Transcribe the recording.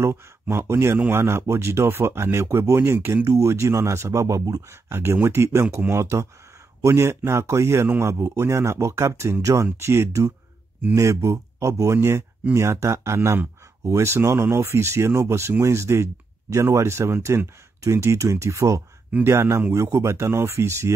Ma onye enunwa a na-akpọ Jideofor Anekwe bụ onye nke ndị uwe ojii nọ na Asaba gbagburu a ga-enweta ikpe nkwụmọtọ. Onye na-akọ ihe enunwa bụ onye a na-akpọ Kaptịn John Chiedu Nnebo. Ọ bụ onye Mmiata Anam. O wee sị na ọ nọ n'ọfịs ya n'ụbọchị Wenezdee, Jenụwarị 17, 2024, ndị Anam wee kwebata n'ọfịs ya.